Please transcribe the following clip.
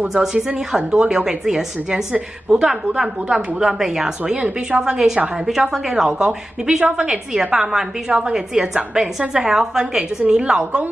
之后，其实你很多留给自己的时间是不断不断不断不断被压缩，因为你必须要分给小孩，你必须要分给老公，你必须要分给自己的爸妈，你必须要分给自己的长辈，你甚至还要分给就是你老公。